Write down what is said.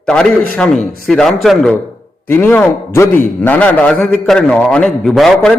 তারই স্বামী শ্রী রামচন্দ্র, তিনিও যদি নানা রাজনৈতিক কারণে অনেক বিবাহ করেন।